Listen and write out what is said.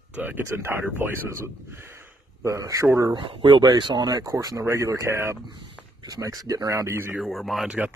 It gets in tighter places. The shorter wheelbase on it, of course, in the regular cab, just makes getting around easier, where mine's got